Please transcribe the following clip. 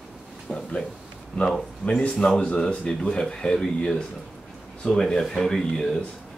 Black. Now, many schnauzers, they do have hairy ears. So when they have hairy ears,